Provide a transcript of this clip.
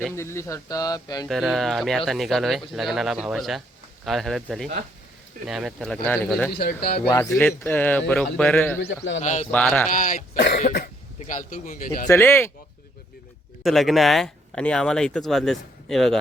दिल्ली शर्टा. तर आम्ही आता निघालोय लग्नाला भावाच्या. काल हळद झाली आणि आम्ही आता लग्नाला निघालोय. वाजलेत बरोबर 12. चले, लग्न आहे आणि आम्हाला इथंच वाजले. हे बघा.